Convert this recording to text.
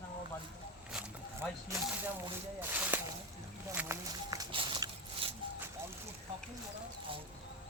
আমার বাড়িতে ভাই শিল্পীরা মরে যায় একটাই কারণে, শিল্পীরা মনে দিচ্ছে অল্প শখেই ওরা আহত।